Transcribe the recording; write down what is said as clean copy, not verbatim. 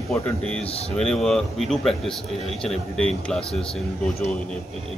Important is whenever we do practice each and every day in classes, in dojo, in